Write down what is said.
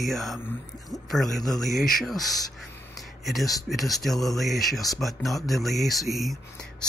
Fairly liliaceous. It is still liliaceous, but not Liliaceae.